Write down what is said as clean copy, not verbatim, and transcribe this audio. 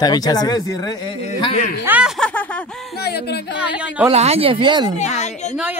Esta bicha sí. No, yo creo que no, yo no. Hola, Angie, fiel. No, yo.